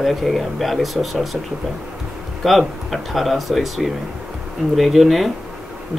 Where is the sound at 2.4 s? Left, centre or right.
Centre.